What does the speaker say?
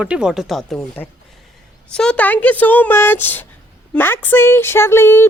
కొట్టి వాటర్ తాగుతూ ఉంటాయి. So thank you so much Maxi, Shirley.